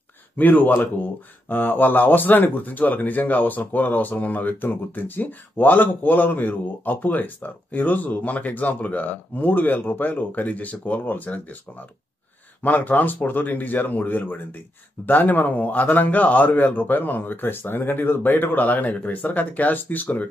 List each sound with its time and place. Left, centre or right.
0.4 s speech: left
12.6 s a man's voice: left